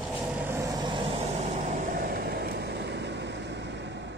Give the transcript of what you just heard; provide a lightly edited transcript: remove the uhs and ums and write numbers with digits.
(no speech)